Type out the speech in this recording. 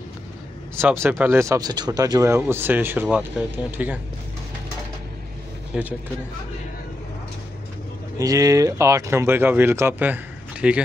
सबसे पहले सबसे छोटा जो है उससे शुरुआत करते हैं, ठीक है। ये चेक करें, ये 8 नंबर का व्हील कप है, ठीक है।